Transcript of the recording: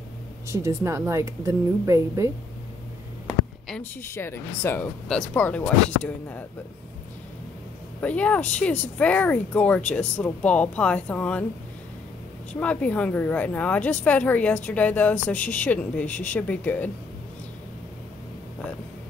She does not like the new baby. And she's shedding, so that's partly why she's doing that. But yeah, she is very gorgeous little ball python. She might be hungry right now. I just fed her yesterday though, so she shouldn't be. She should be good. But